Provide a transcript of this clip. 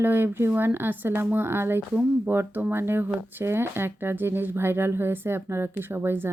Hello everyone, আসসালামু আলাইকুম। বর্তমানে হচ্ছে একটা জিনিস ভাইরাল হয়েছে, আপনারা কি সবাই জানেন?